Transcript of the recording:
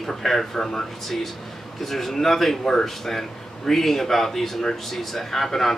Prepared for emergencies, because there's nothing worse than reading about these emergencies that happen on